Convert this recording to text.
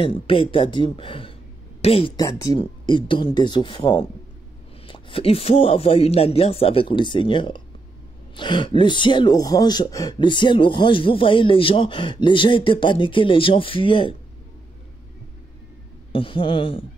Paye ta dîme, paye ta dîme et donne des offrandes. Il faut avoir une alliance avec le Seigneur. Le ciel orange, vous voyez les gens étaient paniqués, les gens fuyaient.